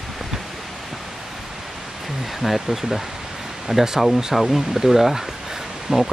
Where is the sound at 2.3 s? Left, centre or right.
Centre.